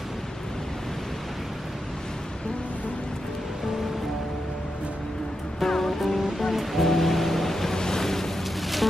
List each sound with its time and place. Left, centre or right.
5.6 s music: centre
7.8 s ocean: centre